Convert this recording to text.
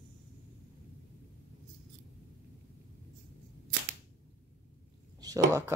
She'll look.